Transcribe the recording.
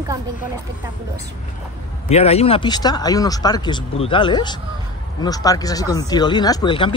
Camping con espectáculos. Mirad, hay una pista, hay unos parques brutales, unos parques así con tirolinas, porque el camping